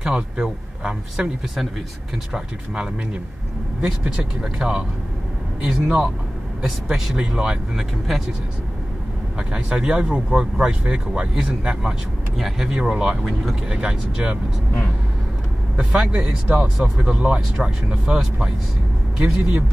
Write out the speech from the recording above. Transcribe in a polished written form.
Car's built, 70% of it's constructed from aluminium. This particular car is not especially light than the competitors. Okay, so the overall gross vehicle weight isn't that much, heavier or lighter when you look at it against the Germans. The fact that it starts off with a light structure in the first place gives you the